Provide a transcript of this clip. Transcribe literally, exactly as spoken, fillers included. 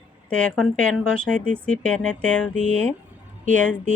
তো এখন প্যান বসাই দিছি, প্যানে তেল দিয়ে পেঁয়াজ দিয়ে।